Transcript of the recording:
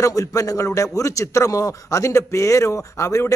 ഉൽപ്പന്നങ്ങളുടെ ഒരു ചിത്രമോ അതിന്റെ പേരോ അവയുടെ